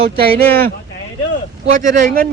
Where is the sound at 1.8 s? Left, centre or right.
Right.